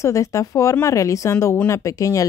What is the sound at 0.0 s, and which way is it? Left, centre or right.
A woman's voice, left.